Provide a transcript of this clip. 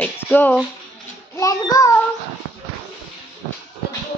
Let's go. Let's go.